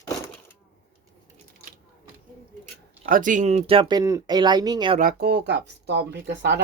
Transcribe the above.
เอาจริงจะเป็นไอ้ Lightning L Drago กับ Storm Pegasus.